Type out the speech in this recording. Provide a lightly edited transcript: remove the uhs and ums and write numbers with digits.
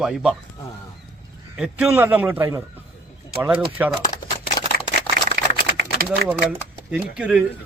വൈബാണ്. ഏറ്റവും നല്ല നമ്മൾ ട്രെയിനർ, വളരെ ഉഷാറാണ്. എന്താന്ന് പറഞ്ഞാൽ എനിക്കൊരു